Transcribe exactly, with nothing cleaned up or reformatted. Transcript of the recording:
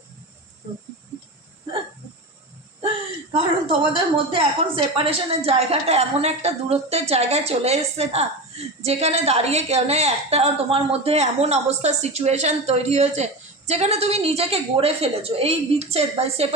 কারণ তোমাদের মধ্যে এখন সেপারেশনের জায়গাটা এমন একটা দূরত্বের জায়গায় চলে এসছে না, যেখানে দাঁড়িয়ে কেন একটা তোমার মধ্যে এমন অবস্থা, সিচুয়েশান তৈরি হয়েছে যেখানে তুমি নিজেকে গড়ে ফেলেছো এই বিচ্ছেদ বা।